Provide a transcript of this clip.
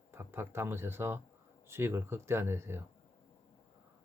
팍팍 담으셔서 수익을 극대화내세요.